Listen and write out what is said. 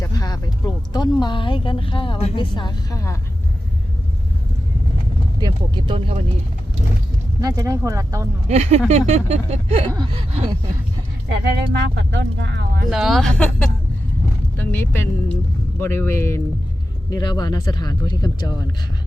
จะพาไปปลูกต้นไม้กันค่ะ วันวิสาขะ เตรียมปลูกกี่ต้นคะวันนี้ น่าจะได้คนละต้นมั้ง แต่ถ้าได้มากกว่าต้นก็เอาอะ เนาะ ตรงนี้เป็นบริเวณ นิรวานสถานโพธิกำจรค่ะ